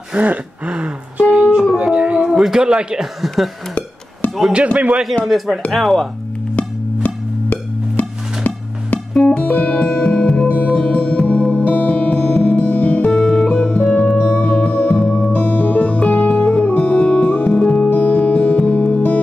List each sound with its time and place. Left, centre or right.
0.1 s speech: right
1.9 s a sound: centre
2.3 s speech: centre
2.6 s a man's voice: centre
4.7 s speech: right
5.2 s speech: centre
6.5 s music: left
9.2 s music: left
10.2 s music: centre
10.5 s music: left
13.1 s music: centre
15.4 s music: left
17.7 s music: left